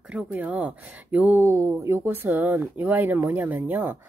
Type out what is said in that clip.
그러고요. 요것은, 요 아이는 뭐냐면요.